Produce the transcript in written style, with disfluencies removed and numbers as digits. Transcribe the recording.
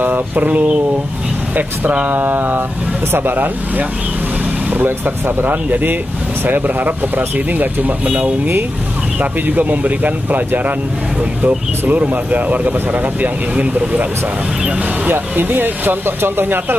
Perlu ekstra kesabaran, ya. Perlu ekstra kesabaran. Jadi saya berharap koperasi ini nggak cuma menaungi, tapi juga memberikan pelajaran untuk seluruh warga masyarakat yang ingin berwirausaha. Ya, ini contoh-contoh nyata.